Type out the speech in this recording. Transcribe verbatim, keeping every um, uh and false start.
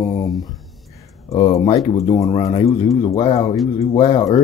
Um, uh, Mikey was doing around there. He was he was a wild he was a wild.